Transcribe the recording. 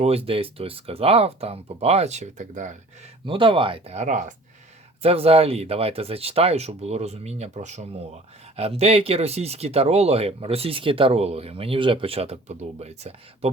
Щось десь хтось сказав, там, побачив і так далі. Ну, давайте, гаразд. Це взагалі, давайте зачитаю, щоб було розуміння, про що мова. Деякі російські тарологи, мені вже початок подобається.